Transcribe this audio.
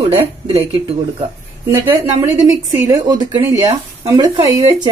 കൂടെ ഇതിലേക്ക് ഇട്ട് കൊടുക്കുക. എന്നിട്ട് നമ്മളിത് മിക്സിയിൽ ഒതുക്കണില്ല, നമ്മൾ കൈ വെച്ച്.